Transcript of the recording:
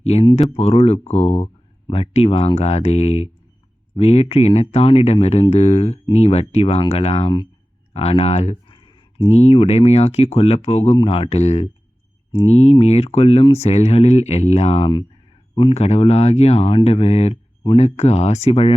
எந்த பொருளுக்கோ வட்டி வாங்காதே. வேற்று இனத்தானிடமிருந்து நீ வட்டி வாங்கலாம். ஆனால் நீ உடைமையாக்கிக் கொள்ளப்போகும் நாட்டில் நீ மேற்கொள்ளும் செயல்களில் எல்லாம் உன் கடவுளாகிய ஆண்டவர் உனக்கு ஆசி.